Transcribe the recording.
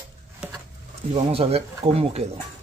Y vamos a ver cómo quedó.